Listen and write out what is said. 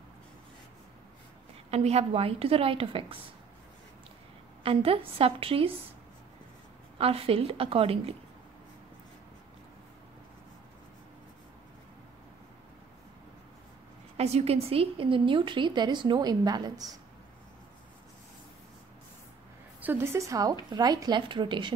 And we have Y to the right of X. And the subtrees are filled accordingly. As you can see, in the new tree there is no imbalance. So this is how right-left rotation